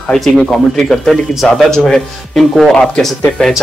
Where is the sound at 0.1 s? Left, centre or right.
Centre.